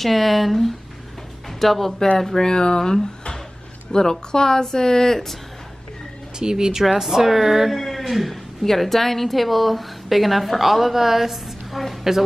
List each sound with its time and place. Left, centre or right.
0.0 s a woman's voice: centre
2.1 s speech: centre
3.9 s speech: left
6.4 s speech: centre
7.7 s a sound: centre
8.6 s a woman's voice: centre